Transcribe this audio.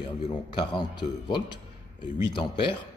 Environ 40 volts, 8 ampères.